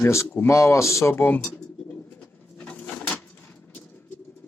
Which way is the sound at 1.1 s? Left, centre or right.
Left.